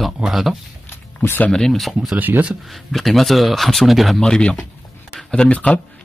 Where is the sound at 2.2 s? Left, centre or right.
Right.